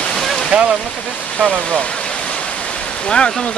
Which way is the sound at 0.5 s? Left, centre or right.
Right.